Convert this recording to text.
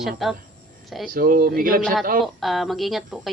Shout out sa inyong So, mega love shout out. lahat po. Mag-ingat po kayo.